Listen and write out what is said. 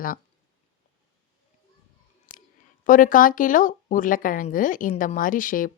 இப்போ ஒரு 1/4 கிலோ உருளைக்கிழங்கு இந்த மாதிரி ஷேப்.